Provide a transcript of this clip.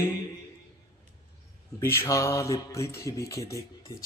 বিশাল পৃথিবীকে দেখতে।